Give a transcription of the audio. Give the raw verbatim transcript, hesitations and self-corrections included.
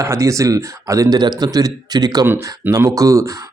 ഹദീസിൽ അതിന്റെ രത്ന ചുരുക്കം നമുക്ക്.